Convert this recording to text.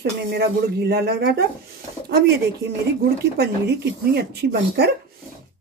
समय मेरा गुड़ गीला लग रहा था। अब ये देखिए मेरी गुड़ की पनीरी कितनी अच्छी बनकर।